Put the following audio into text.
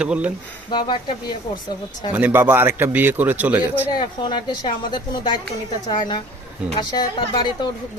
বললেন? বাবা একটা বিয়ে করছে, বুঝছেন? মানে বাবা আরেকটা বিয়ে করে চলে গেছে। বিয়ে করে এখন আর কি সে আমাদের কোনো দায়িত্ব নিতে চায় না, আর সে তার বাড়িতেও।